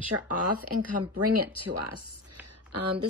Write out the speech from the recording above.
Off and come bring it to us. This